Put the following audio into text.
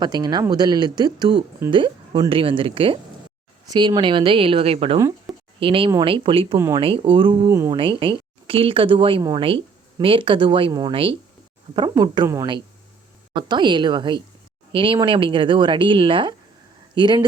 பார்த்திங்கன்னா முதல் எழுத்து து வந்து ஒன்றி வந்திருக்கு. சீர்மோனை வந்து 7 வகைப்படும். இணை மோனை, பொழிப்பு மோனை, ஒருவு மோனை, கீழ்கதுவாய் மோனை, மேற்கதுவாய் மோனை, அப்புறம் முற்று மோனை. மொத்தம் 7 வகை. இணைமோனை அப்படிங்கிறது ஒரு அடியில் 2.